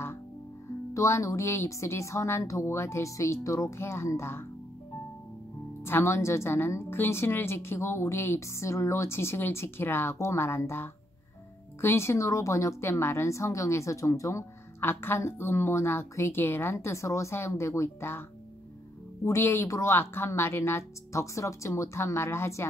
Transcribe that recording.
또한 우리의 입술이 선한 도구가 될 수 있도록 해야 한다. 잠언 저자는 근신을 지키고 우리의 입술로 지식을 지키라고 말한다. 근신으로 번역된 말은 성경에서 종종 악한 음모나 궤계란 뜻으로 사용되고 있다. 우리의 입으로 악한 말이나 덕스럽지 못한 말을 하지